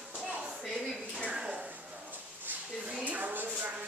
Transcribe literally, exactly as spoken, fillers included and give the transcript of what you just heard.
Baby, be careful. Izzy.